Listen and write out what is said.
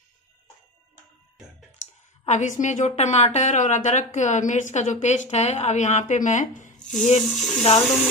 अब इसमें जो टमाटर और अदरक मिर्च का जो पेस्ट है, अब यहाँ पे मैं ये डाल दूंगी।